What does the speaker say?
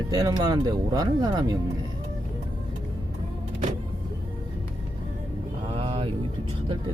때는 많은데 오라는 사람이 없네. 아, 여기 또 차 댈 데.